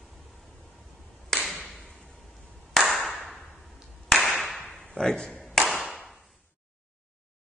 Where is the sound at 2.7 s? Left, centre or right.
Centre.